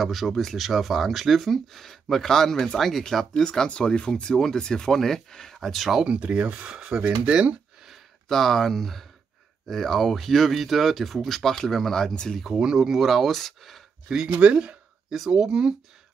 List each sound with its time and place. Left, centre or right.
0.0 s speech: centre
6.0 s speech: centre
8.3 s speech: centre
12.5 s speech: centre
14.0 s speech: centre